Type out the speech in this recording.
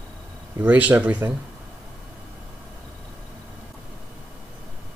Erase everything.